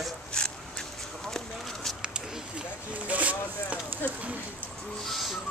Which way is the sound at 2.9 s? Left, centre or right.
Right.